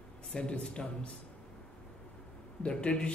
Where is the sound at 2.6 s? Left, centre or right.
Left.